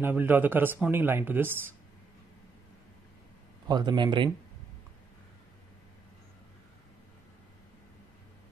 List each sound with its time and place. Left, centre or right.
0.0 s speech: centre
3.6 s speech: centre